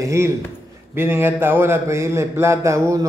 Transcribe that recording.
Gil. Vienen a esta hora a pedirle plata a uno.